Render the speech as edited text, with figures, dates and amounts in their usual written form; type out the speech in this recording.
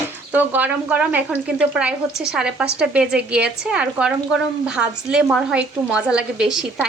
তো গরম গরম এখন কিন্তু প্রায় হচ্ছে 5:30 বেজে গিয়েছে, আর গরম গরম ভাজলে মনে হয় একটু মজা লাগে বেশি, তাই।